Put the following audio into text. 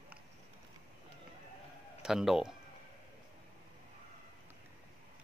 Thân đổ.